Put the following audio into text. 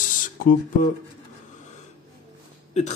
Coupe.